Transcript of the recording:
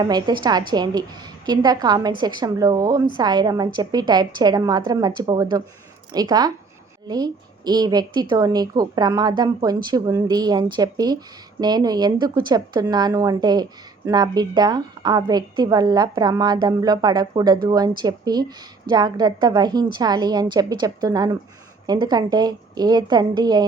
అయితే స్టార్ట్ చేయండి. కింద కామెంట్ సెక్షన్లో ఓం సాయిరామ్ అని చెప్పి టైప్ చేయడం మాత్రం మర్చిపోవద్దు. ఇక మళ్ళీ ఈ వ్యక్తితో నీకు ప్రమాదం పొంచి ఉంది అని చెప్పి నేను ఎందుకు చెప్తున్నాను అంటే, నా బిడ్డ ఆ వ్యక్తి వల్ల ప్రమాదంలో పడకూడదు అని చెప్పి జాగ్రత్త వహించాలి అని చెప్పి చెప్తున్నాను. ఎందుకంటే ఏ తండ్రి అయినా.